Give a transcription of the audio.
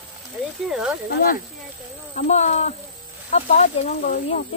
Đấy chứ hả? Mà ở bỏ tiền nó ngồi.